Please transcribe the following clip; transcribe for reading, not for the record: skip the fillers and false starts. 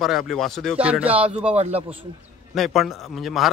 आहे आपली वासुदेव फिरणं? ते आमच्या आजोबा वडिलापासून. नाही, पण म्हणजे महाराष्ट्र.